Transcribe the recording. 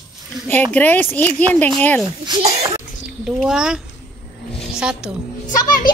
Grace, Igin, deng El. Dua, satu. Siapa yang